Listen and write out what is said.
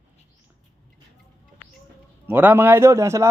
Mura mga idol, daghang salamat.